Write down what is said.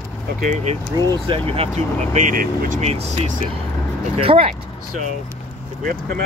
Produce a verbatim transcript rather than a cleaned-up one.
Okay, it rules that you have to abate it, which means cease it. Okay. Correct. So if we have to come out.